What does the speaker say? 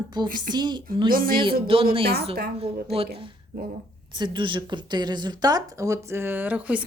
По всій нозі, Донизу було, донизу. Та, було От. Таке. Було. Це дуже крутий результат. От рахуй.